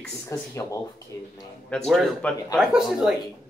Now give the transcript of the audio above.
It's because he a wolf kid, man. That's true. But my question is like,